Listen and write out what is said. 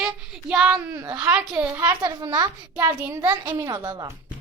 Yağın her tarafına geldiğinden emin olalım.